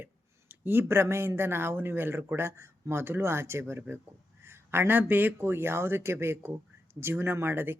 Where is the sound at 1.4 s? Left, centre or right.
Right.